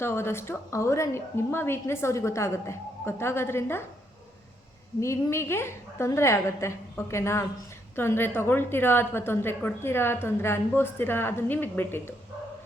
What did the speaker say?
ಹೋದಷ್ಟು ನಿಮ್ಮ ವೀಕ್ನೆಸ್ ಅವ್ರಿಗೆ ಗೊತ್ತಾಗುತ್ತೆ. ಗೊತ್ತಾಗೋದ್ರಿಂದ ನಿಮಗೆ ತೊಂದರೆ ಆಗುತ್ತೆ, ಓಕೆನಾ? ತೊಂದರೆ ತಗೊಳ್ತೀರಾ ಅಥವಾ ತೊಂದರೆ ಕೊಡ್ತೀರಾ, ತೊಂದರೆ ಅನುಭವಿಸ್ತೀರಾ, ಅದು ನಿಮಗೆ ಬಿಟ್ಟಿದ್ದು.